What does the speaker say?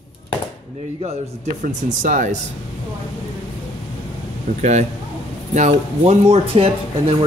And there you go, there's a difference in size. Okay. Now, one more tip, and then we're